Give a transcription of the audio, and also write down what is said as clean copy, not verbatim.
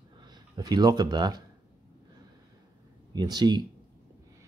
If you look at that, you can see.